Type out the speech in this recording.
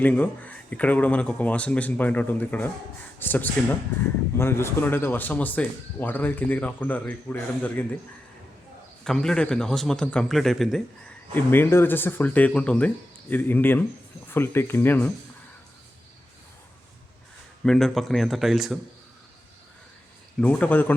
Ceiling. ఇక్కడ కూడా మనకు ఒక washing machine point ఒకటి ఉంది. ఇక్కడ స్టెప్స్ కింద మనం చూసుకున్నట్టయితే వర్షం వస్తే వాటర్ అనేది కిందికి రాకుండా రేకు కూడా వేయడం జరిగింది. కంప్లీట్ అయిపోయింది, హౌస్ మొత్తం కంప్లీట్ అయిపోయింది. ఈ మెయిన్ డోర్ వచ్చేసి ఫుల్ టేక్ ఉంటుంది. ఇది Indian, full teak Indian. Main door పక్కన ఎంత టైల్స్. 111.